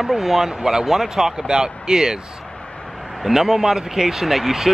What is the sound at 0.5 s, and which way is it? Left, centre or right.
Speech, right.